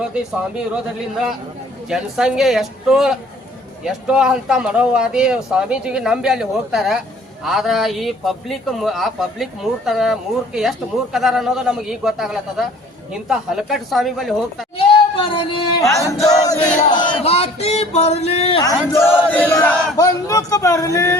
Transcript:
ವಿರೋಧಿ ಸ್ವಾಮಿ ಇರೋದ್ರಿಂದ ಜನಸಂಖ್ಯೆ ಎಷ್ಟೋ ಎಷ್ಟೋ ಅಂತ ಮನೋವಾದಿ ಸ್ವಾಮೀಜಿಗೆ ನಂಬಿ ಅಲ್ಲಿ ಹೋಗ್ತಾರೆ. ಆದ್ರ ಈ ಪಬ್ಲಿಕ್, ಆ ಪಬ್ಲಿಕ್ ಮೂರ್ಖ, ಎಷ್ಟು ಮೂರ್ಖದಾರ ಅನ್ನೋದು ನಮಗೆ ಈಗ ಗೊತ್ತಾಗ್ಲತ್ತದ. ಇಂಥ ಹಲಕಟ್ ಸ್ವಾಮಿ ಬಳಿ ಹೋಗ್ತಾರೆ. ಬರಲಿ, ಲಾಠಿ ಬರಲಿ, ಬಂದೂಕ್ ಬರಲಿ.